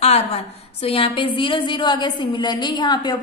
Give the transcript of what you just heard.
R1। So यहाँ पे 0 0 आ गया। सिमिलरली यहाँ पे।